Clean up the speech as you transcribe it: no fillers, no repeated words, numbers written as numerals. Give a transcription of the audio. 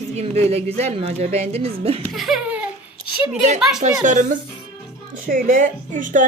Çizgim böyle güzel mi acaba? Beğendiniz mi? Şimdi Bir de başlıyoruz. taşlarımız şöyle 3 tane.